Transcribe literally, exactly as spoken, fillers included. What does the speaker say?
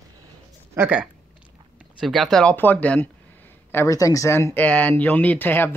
Okay, so you've got that all plugged in. Everything's in, and you'll need to have